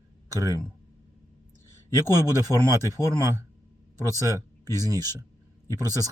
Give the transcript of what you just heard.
Криму. Якою буде формат і форма, про це пізніше. І про це.